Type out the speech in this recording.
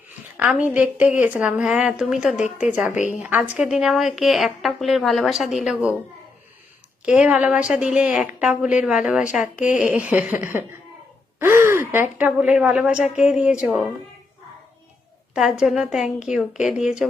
আমি দেখতে গিয়েছিলাম। হ্যাঁ, তুমি তো দেখতে যাবেই। আজকের দিনে আমাকে কে একটা ফুলের ভালোবাসা দিল গো? কে ভালোবাসা দিলে? একটা ফুলের ভালোবাসা কে? একটা ফুলের ভালোবাসা কে দিয়েছো? তার জন্য thank you. কে দিয়েছো?